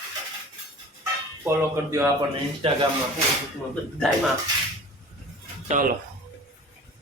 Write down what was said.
Follow કરી દો આપણને ઇન્સ્ટાગ્રામમાં, ફેસબુકમાં, બધામાં. ચાલો.